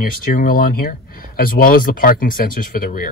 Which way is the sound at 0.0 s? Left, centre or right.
Left.